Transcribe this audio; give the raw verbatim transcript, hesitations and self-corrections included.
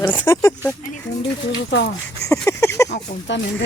ಕುಂಡಿ ತೂದುತ್ತಾವ. ಅವ್ ಕುಂತಾನ.